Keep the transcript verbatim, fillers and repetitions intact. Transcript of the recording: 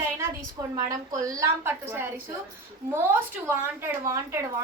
అయినా తీసుకోండి మేడం. కొల్లాం పట్టు శారీస్ most wanted wanted.